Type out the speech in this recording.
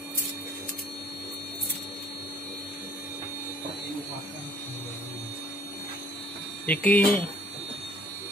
Iki.